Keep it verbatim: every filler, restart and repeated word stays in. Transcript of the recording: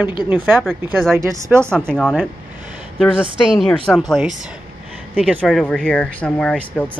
To get new fabric because I did spill something on it. There's a stain here someplace. I think it's right over here somewhere I spilled something.